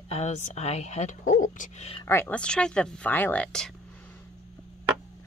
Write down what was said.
as I had hoped. All right, let's try the violet.